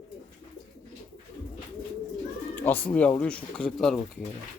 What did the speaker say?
Asıl yavruyu şu kırıklar bakıyor ya.